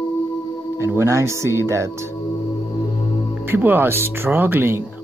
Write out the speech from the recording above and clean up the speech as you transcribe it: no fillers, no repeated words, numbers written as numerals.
And when I see that people are struggling.